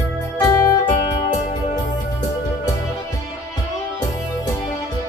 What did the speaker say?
(no speech)